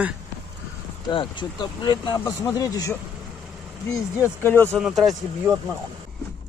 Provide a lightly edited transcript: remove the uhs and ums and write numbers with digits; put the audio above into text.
Так, что-то, блядь, надо посмотреть еще. Пиздец, колеса на трассе бьет нахуй.